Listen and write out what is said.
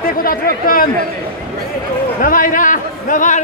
Játékodat rögtön! Ne várj rá! Ne várj!